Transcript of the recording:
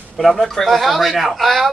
But I'm gonna create one for him right now.